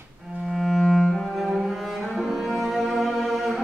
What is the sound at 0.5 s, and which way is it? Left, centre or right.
Cello, centre.